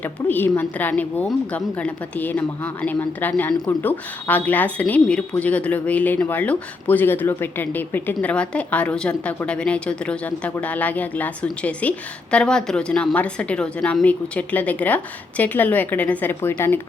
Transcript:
ఈ మంత్రాన్ని ఓం గం గణపతియే నమః అనే మంత్రాన్ని అనుకుంటూ ఆ గ్లాసుని మీరు పూజ గదిలో వేయలేని వాళ్ళు పూజ గదిలో పెట్టండి. పెట్టిన తర్వాత ఆ రోజంతా కూడా వినాయక చవితి రోజంతా కూడా అలాగే ఆ గ్లాస్ ఉంచేసి తర్వాత రోజున మరుసటి రోజున మీకు చెట్ల దగ్గర చెట్లలో ఎక్కడైనా సరే పోయటానికి.